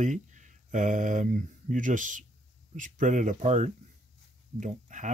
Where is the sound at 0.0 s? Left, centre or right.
Right.